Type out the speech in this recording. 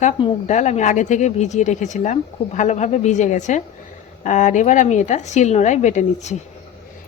Cup মুগ ডাল আমি আগে থেকে ভিজিয়ে রেখেছিলাম, খুব ভালোভাবে ভিজে গেছে। আর এবার আমি এটা শিলনোড়ায় বেটে নিচ্ছি।